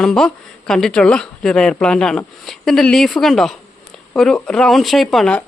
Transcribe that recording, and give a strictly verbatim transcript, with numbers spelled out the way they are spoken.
കാണുമ്പോൾ കണ്ടിട്ടുള്ള ഒരു റെയർ പ്ലാന്റാണ്. ഇതിന്റെ ലീഫ് കണ്ടോ, ഒരു റൗണ്ട് ഷേപ്പാണ്.